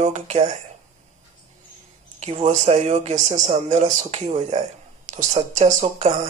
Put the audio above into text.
क्या है कि वो सहयोग जिससे सामने वाला सुखी हो जाए। तो सच्चा सुख कहाँ?